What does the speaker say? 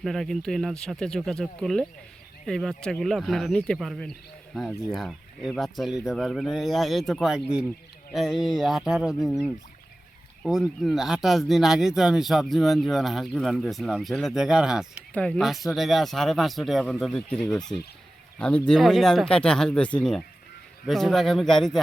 আপনারা কিন্তু এনার সাথে যোগাযোগ করলে এই বাচ্চাগুলো আপনারা নিতে পারবেন। হ্যাঁ জি হ্যাঁ, এই বাচ্চা নিতে পারবেন। এই তো কয়েকদিন, এই 18 দিন, 28 দিন আগেই তো আমি সব জীবন জীবন হাঁসগুলো বেচলাম। সেলে দেখার হাঁস। তাই না? 500 টাকা, 550 টাকা পর্যন্ত বিক্রি করছি। আমি দিবই না, আমি কাটা হাঁস বেশি নিয়ে বেশিরভাগ আমি গাড়িতে।